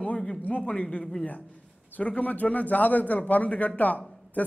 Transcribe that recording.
Move பண்ணிக்கிட்டு இருப்பீங்க. சுருக்கமாக சொன்னால் ஜாதகத்தில் 12 கட்டம்.